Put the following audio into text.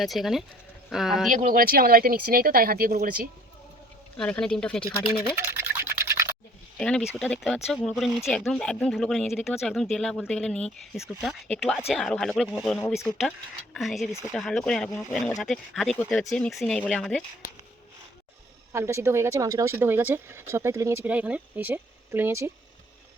আছে এখানে। হাত দিয়ে গুঁড়ো করেছি, আমাদের বাড়িতে মিক্সি নেই তো, তাই হাত দিয়ে গুঁড়ো করেছি। আর এখানে ডিমটা ফাটিয়ে নেবে। এখানে বিস্কুটটা দেখতে পাচ্ছ গুঁড়ো করে নিয়েছি, একদম একদম ধুলো করে নিয়েছি, দেখতে পাচ্ছ একদম দেলা বলতে গেলে নেই বিস্কুটটা, একটু আছে, আরও ভালো করে গুঁড়ো করে নেবো বিস্কুটটা। আর এই যে বিস্কুটটা ভালো করে আরও গুঁড়ো করে নেবো, যাতে হাতে করতে হচ্ছে, মিক্সি নেই বলে আমাদের। আলুটা সিদ্ধ হয়ে গেছে, মাংসটাও সিদ্ধ হয়ে গেছে, সবটাই তুলে নিয়েছি প্রায়, এখানে এসে তুলে নিয়েছি।